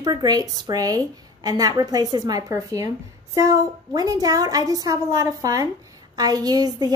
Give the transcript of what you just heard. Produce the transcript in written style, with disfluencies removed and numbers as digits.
Super great spray, and that replaces my perfume. So when in doubt, I just have a lot of fun. I use the